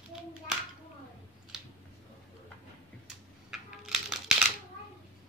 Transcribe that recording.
Than that one.